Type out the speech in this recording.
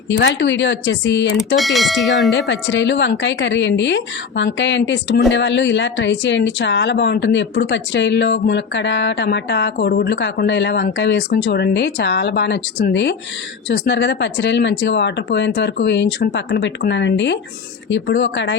ఇవాళ వీడియో వచ్చేసి ఎంతో టేస్టీగా ఉండే పచ్చిరొయ్యలు వంకాయ కర్రీ అండి. వంకాయ అంటే ఇష్టం ఉండే వాళ్ళు ఇలా ట్రై చేయండి, చాలా బాగుంటుంది. ఎప్పుడు పచ్చిరొయ్యల్లో ములక్కడ, టమాటా, కోడిగుడ్లు కాకుండా ఇలా వంకాయ వేసుకుని చూడండి, చాలా బాగా నచ్చుతుంది. చూస్తున్నారు కదా, పచ్చిరొయ్యలు మంచిగా వాటర్ పోయేంత వరకు వేయించుకుని పక్కన పెట్టుకున్నానండి. ఇప్పుడు ఒక కడాయి